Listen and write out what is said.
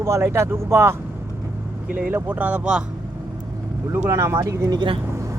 லைட்டாக தூக்குப்பா, கீழே கீழே போட்டுறாதப்பா. உள்ளுக்குள்ளே நான் மாட்டிக்கிட்டு நிற்கிறேன்.